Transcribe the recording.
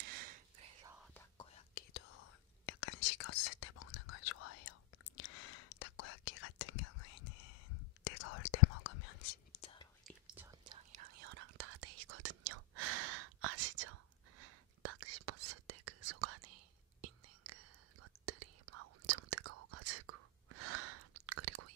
그래서 타코야키도 약간 식었을 때 먹는 걸 좋아해요. 타코야키 같은 경우에는 뜨거울 때 먹으면 진짜로 입천장이랑 혀랑 다 데이거든요. 아시죠? 딱 씹었을 때 그 속 안에 있는 그것들이 막 엄청 뜨거워가지고 그리고.